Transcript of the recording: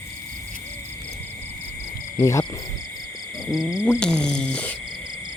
นี่ครับ อุ้ย